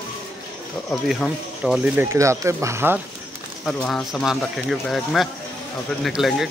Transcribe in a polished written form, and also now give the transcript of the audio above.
तो अभी हम ट्रॉली लेके जाते हैं बाहर और वहाँ सामान रखेंगे बैग में और फिर निकलेंगे।